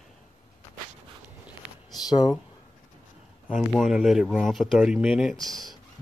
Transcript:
So I'm going to let it run for 30 minutes.